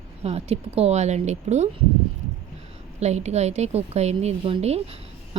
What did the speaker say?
తిప్పుకోవాలండి. ఇప్పుడు లైట్గా అయితే కుక్ అయింది. ఇదిగోండి.